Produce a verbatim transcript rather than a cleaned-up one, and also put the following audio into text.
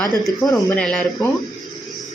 சாதத்துக்கும் ரொம்ப நல்லாயிருக்கும்.